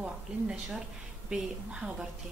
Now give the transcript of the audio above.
للنشر بمحاضرتين.